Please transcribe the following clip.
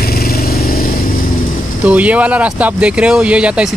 तो ये वाला रास्ता आप देख रहे हो, ये जाता है।